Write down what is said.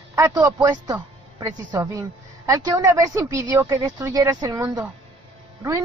A tu opuesto, precisó Vin, al que una vez impidió que destruyeras el mundo. Ruin.